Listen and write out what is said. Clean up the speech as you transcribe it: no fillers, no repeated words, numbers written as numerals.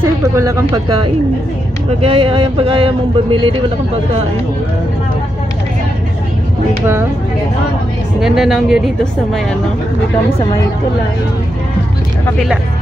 Kasi pag wala kang pagkain. Pag ayaw mong bumili, di wala kang pagkain. Diba? Ang ganda ng view dito sa may ano, dito kami sa may tulay. Sa kabila.